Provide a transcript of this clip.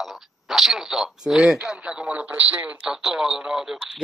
¿No es cierto? Sí. Me encanta cómo lo presento, todo, ¿no?